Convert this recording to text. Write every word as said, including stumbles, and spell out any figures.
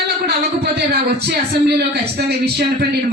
కూడా అవ్వకపోతే రా వచ్చే అసెంబ్లీలో ఖచ్చితంగా ఈ విషయాన్నిపై నేను.